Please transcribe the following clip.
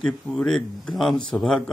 कि पूरे ग्राम सभा का।